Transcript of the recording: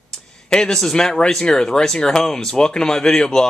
Hey, this is Matt Risinger with Risinger Homes. Welcome to my video blog.